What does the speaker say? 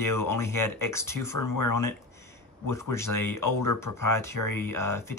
Only had X2 firmware on it, which was a older proprietary